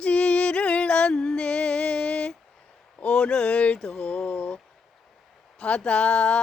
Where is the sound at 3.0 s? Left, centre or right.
Left.